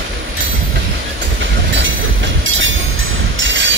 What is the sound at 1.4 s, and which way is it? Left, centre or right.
Train, right.